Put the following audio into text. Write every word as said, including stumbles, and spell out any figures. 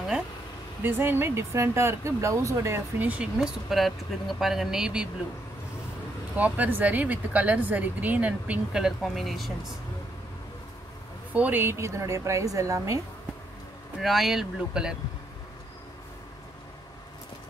டிசைனுமே டிஃப்ரெண்ட்டாக இருக்குது. ப்ளவுஸோடைய ஃபினிஷிங்குமே சூப்பராக இருக்குது. இதுங்க பாருங்கள், navy blue copper zari with colour zari, green and pink colour combinations. Four eighty இதனுடைய ப்ரைஸ் எல்லாமே. Royal blue colour.